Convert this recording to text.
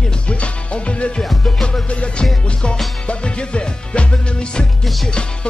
With on the live out. The purpose of your chant was caught by the gazelle. Definitely sick and shit.